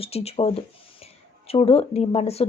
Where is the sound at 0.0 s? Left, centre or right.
Left.